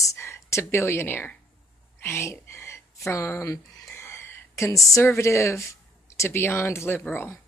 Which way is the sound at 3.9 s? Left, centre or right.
Left.